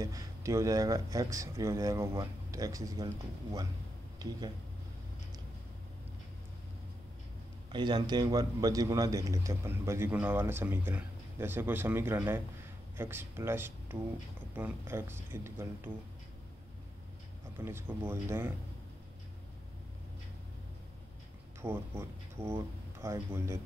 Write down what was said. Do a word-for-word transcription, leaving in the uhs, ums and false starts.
तो ये हो जाएगा एक्स और ये हो जाएगा वन, तो x is equal to one, ठीक है। आइए जानते हैं एक बार वज्र गुणा देख लेते हैं अपन, वज्र गुणा वाला समीकरण। जैसे कोई समीकरण है x plus two upon x equal to, अपन इसको बोल दें four four four five बोल देते।